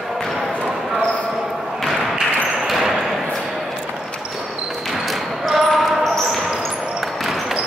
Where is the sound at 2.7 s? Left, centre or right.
Centre.